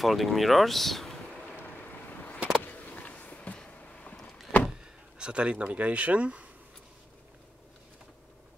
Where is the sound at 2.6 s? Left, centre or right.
Left.